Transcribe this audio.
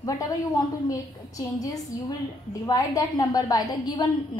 Whatever you want to make changes, you will divide that number by the given